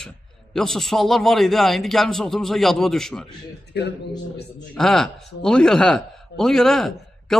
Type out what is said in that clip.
Yoxsa suallar var idi, hə, indi gəlmirsə oturmursa yadıma düşmür. Hə, ona görə.